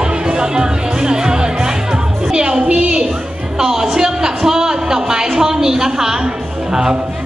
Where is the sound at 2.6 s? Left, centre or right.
Right.